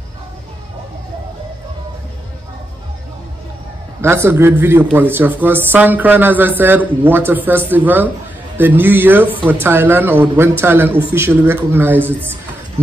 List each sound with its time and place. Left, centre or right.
4.0 s speech: centre